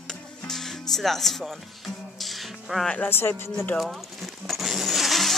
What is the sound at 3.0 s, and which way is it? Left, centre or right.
Speech, left.